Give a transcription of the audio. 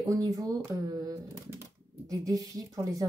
Au niveau des défis pour les